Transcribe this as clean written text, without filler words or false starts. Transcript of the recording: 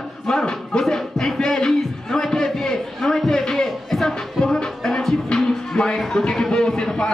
Mano, você é infeliz, não é TV, não é TV, essa porra é Netflix. Mas o que que você tá fazendo?